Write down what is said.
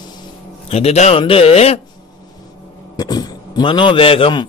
அதுதான் மனோவேகம்.